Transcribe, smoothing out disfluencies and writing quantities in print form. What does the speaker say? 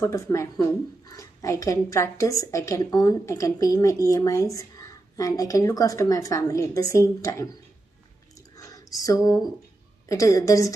Of my home. I can practice, I can earn, I can pay my EMIs, and I can look after my family at the same time. So there is.